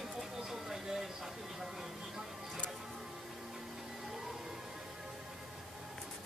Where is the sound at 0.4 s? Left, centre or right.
Centre.